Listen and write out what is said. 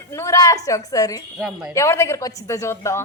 నువ్వు రా హర్ష ఒకసారి. ఎవరి దగ్గరకు వచ్చిందో చూద్దాం.